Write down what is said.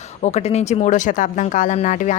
1 నుంచి 3వ శతాబ్దం కాలం నాటివి.